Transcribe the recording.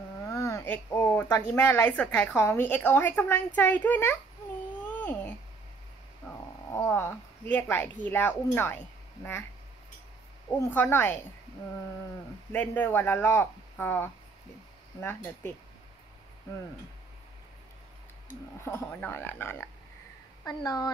XO ตอนอีแม่ไลฟ์สดขายของมี XO ให้กำลังใจด้วยนะ นี่ อ๋อ เรียกหลายทีแล้วอุ้มหน่อยนะ อุ้มเขาหน่อย เล่นด้วยวันละรอบพอ นะ เดี๋ยวติด นอนละนอนละ มันนอน